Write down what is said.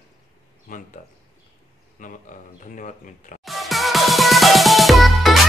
म्हणतात. धन्यवाद मित्रा.